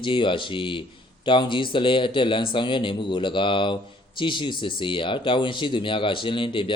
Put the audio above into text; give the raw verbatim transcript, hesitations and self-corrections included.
ကျေးရွာရှိ တောင်ကြီးစလဲအတက်လမ်းဆောင်ရွက်နေမှုကို၎င်း ကြည့်ရှုစစ်ဆေးရာ တာဝန်ရှိသူများက ရှင်းလင်းတင်ပြ။